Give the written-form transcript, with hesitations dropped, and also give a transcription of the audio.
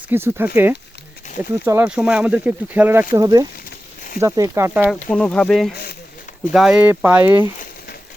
কিছু থাকে, একটু চলার সময় আমাদেরকে একটু খেয়াল রাখতে হবে যাতে কাটা কোনোভাবে গায়ে পায়ে।